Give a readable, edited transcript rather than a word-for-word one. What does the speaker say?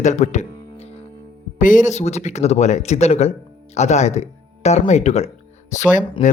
ചിതൽപുറ്റ്. പേര് സൂചിപ്പിക്കുന്നത് പോലെ ചിതലുകൾ, അതായത് ടെർമൈറ്റുകൾ, സ്വയം